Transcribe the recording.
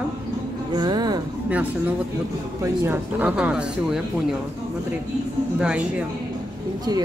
А, Мясо, но вот понятно. Ага, все, я поняла. Смотри. Да, вообще. Интересно.